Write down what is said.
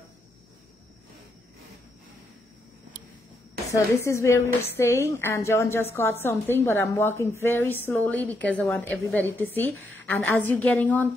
So this is where we're staying, and John just caught something, but I'm walking very slowly because I want everybody to see. And as you're getting on